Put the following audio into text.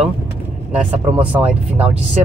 Nessa promoção aí do final de semana.